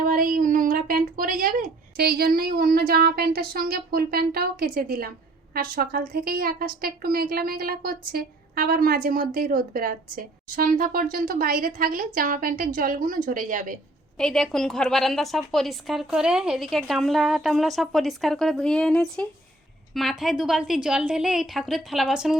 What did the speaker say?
আবার এই নোংরা প্যান্ট পরে যাবে, সেই জন্যই অন্য জামা প্যান্টের সঙ্গে ফুল প্যান্টটাও কেচে দিলাম। আর সকাল থেকেই আকাশটা একটু মেঘলা মেঘলা করছে, আবার মাঝে মধ্যেই রোদ বেরাচ্ছে। সন্ধ্যা পর্যন্ত বাইরে থাকলে জামা প্যান্টের জলগুলো ঝরে যাবে। এই দেখুন ঘর বারান্দা সব পরিষ্কার করে, এদিকে গামলা টামলা সব পরিষ্কার করে ধুয়ে এনেছি। মাথায় দু বালতি জল ঢেলে এই ঠাকুরের থালা বাসন।